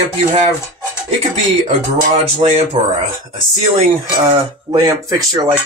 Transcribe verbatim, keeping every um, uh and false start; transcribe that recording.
You have. It could be a garage lamp or a, a ceiling uh, lamp fixture like